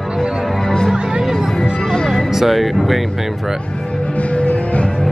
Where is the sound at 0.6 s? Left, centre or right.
Centre.